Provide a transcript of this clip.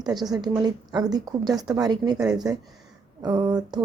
त्याच्यासाठी मला अगदी खूप जास्त बारीक नाही करायचं आहे.